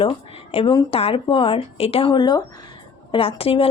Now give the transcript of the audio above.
এবং তারপর এটা হলো রাত্রিবেলা।